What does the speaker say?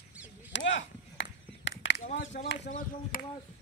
वा, शाबास शाबास शाबास बाबू, शाबास.